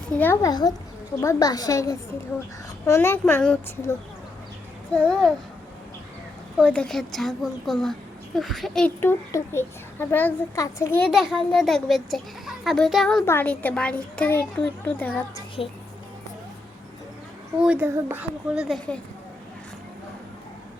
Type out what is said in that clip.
ছিলাম, এখন সবাই বাসায় গেছিল, অনেক মানুষ ছিল। ওই দেখেন ছাগলগুলা এই টুকটুকি, আপনারা কাছে গিয়ে দেখালে দেখবেন যে আমি তো এখন বাড়িতে, বাড়ির থেকে একটু একটু দেখাচ্ছি। ওই দেখেন, ভালো করে দেখেন।